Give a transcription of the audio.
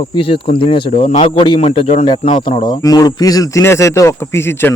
ఒక పీస్ ఎత్తుకుని తినేసాడు. నాకు కూడా ఇమ్మంటే చూడండి ఎట్లా అవుతున్నాడు. 3 పీసులు తినేసి అయితే ఒక్క పీస్ ఇచ్చాడు.